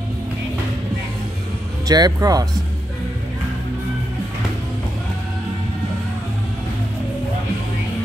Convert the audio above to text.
Jab cross.